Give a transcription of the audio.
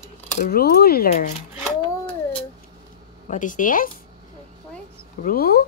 Ruler. Ruler. What is this? Ru?